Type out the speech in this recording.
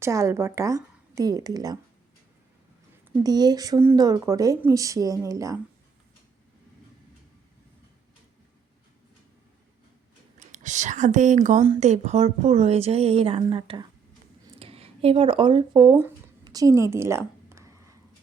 চাল বাটা দিয়ে দিলাম। দিয়ে সুন্দর করে মিশিয়ে নিলাম। স্বাদে গন্ধে ভরপুর হয়ে যায় এই রান্নাটা। এবার অল্প চিনি দিলাম।